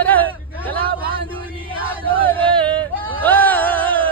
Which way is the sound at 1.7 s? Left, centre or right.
Right.